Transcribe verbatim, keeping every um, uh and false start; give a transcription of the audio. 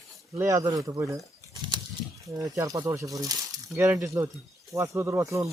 लय आजारी होतो पहिलं, अं, चार पाच वर्षापूर्वी गॅरंटीच नव्हती, वाचलो तर वाचलो.